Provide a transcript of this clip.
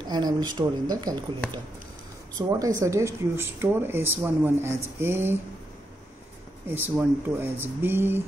And I will store in the calculator. So what I suggest, you store S11 as A, S12 as B,